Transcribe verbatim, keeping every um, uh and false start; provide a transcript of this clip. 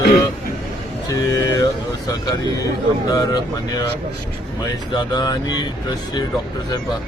चे सहकारी आमदार मान्य महेश दादा आणि ट्रस्टचे डॉक्टर साहेब.